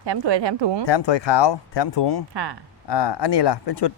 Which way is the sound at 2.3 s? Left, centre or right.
Right.